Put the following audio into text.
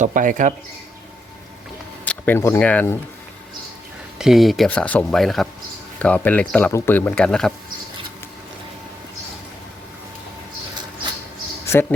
ต่อไปครับ เป็นผลงาน ที่เก็บสะสมไว้นะครับ ก็เป็นเหล็กตลับลูกปืนเหมือนกันนะครับ เซต